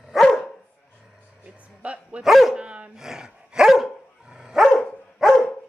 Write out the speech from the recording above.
It's butt whipping time.